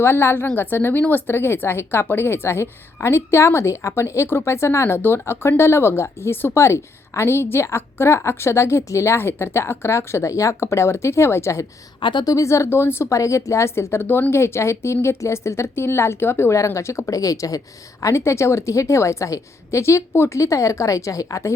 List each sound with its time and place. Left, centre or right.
0.0 s a woman's voice: left
12.1 s a woman's voice: left
14.3 s a woman's voice: left
18.0 s a woman's voice: left